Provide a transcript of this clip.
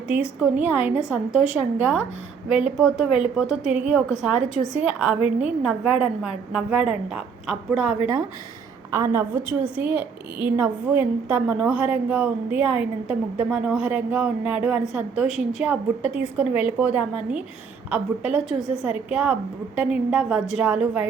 తీసుకొని ఆయన సంతోషంగా వెళ్ళిపోతూ వెళ్ళిపోతూ తిరిగి ఒకసారి చూసి ఆవిడ్ని నవ్వాడంట. అప్పుడు ఆవిడ ఆ నవ్వు చూసి, ఈ నవ్వు ఎంత మనోహరంగా ఉంది, ఆయన ఎంత ముగ్ధ మనోహరంగా ఉన్నాడు అని సంతోషించి ఆ బుట్ట తీసుకొని వెళ్ళిపోదామని ఆ బుట్టలో చూసేసరికి ఆ బుట్ట నిండా వజ్రాలు.